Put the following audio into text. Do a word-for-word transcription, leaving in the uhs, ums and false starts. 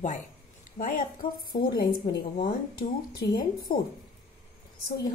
Y. Y आपका four lines बनेगा, one two three and four. So यहाँ।